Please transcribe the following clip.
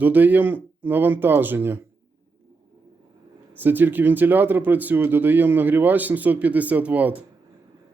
Додаємо навантаження. Це тільки вентилятор працює, додаємо нагрівач 750 Вт.